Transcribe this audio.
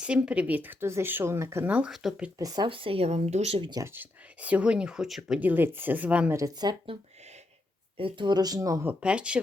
Всім привіт! Хто зайшов на канал, хто підписався, я вам дуже вдячна. Сьогодні хочу поділитися з вами рецептом творожного печива.